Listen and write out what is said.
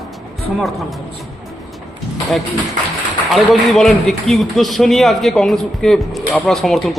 সমর্থন করছি। আরেকবার যদি বলেন যে কী উদ্দেশ্য নিয়ে আজকে কংগ্রেসকে আপনারা সমর্থন?